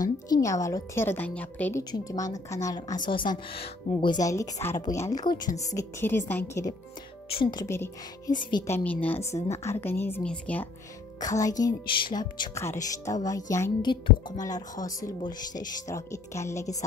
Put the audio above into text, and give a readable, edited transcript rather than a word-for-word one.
Eng avvalo teridan gapiraylik, chunki mani kanalim asosan go'zallik sari bo'lganligi uchun sizga teringizdan kelib tushuntirib beray. S vitamini sizni organizmingizga kollagen ishlab chiqarishda va yangi to'qimalar hosil bo'lishida ishtirok etganligi.